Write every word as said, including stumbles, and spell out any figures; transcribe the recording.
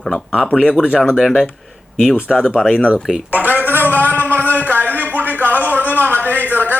ആ പുള്ളിയെക്കുറിച്ചാണ് ദേണ്ട ഈ ഉസ്താദ് പറയുന്നതൊക്കെ. ഒട്ടകത്തിന്റെ ഉദാഹരണം പറഞ്ഞത് കരുതി കൂട്ടി കളവ് പറഞ്ഞു മറ്റേ ഈ ചെറുക്കൻ.